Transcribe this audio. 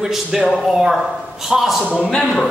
Which there are possible members.